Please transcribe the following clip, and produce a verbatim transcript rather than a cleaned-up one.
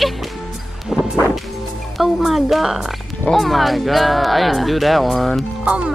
Oh my god. Oh, oh my god. I didn't even do that one. Oh my.